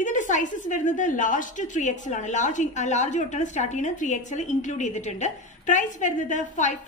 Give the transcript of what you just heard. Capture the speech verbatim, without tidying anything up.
ഇതിന്റെ സൈസസ് വരുന്നത് large to three Excel ആണ്. ലാർജ് ലാർജ് തൊട്ടാണ് സ്റ്റാർട്ട് ചെയ്യുന്നത്, three Excel include ചെയ്തിട്ടുണ്ട്. പ്രൈസ് വരുന്നത് ഫൈവ്.